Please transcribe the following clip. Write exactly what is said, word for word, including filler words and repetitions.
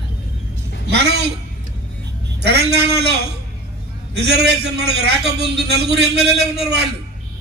మనం తెలంగాణలో రిజర్వేషన్ మనకు రాకముందు నలుగురు ఎమ్మెల్యేలే ఉన్నారు వాళ్ళు.